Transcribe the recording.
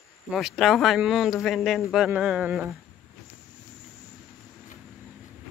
Mostrar o Raimundo vendendo banana.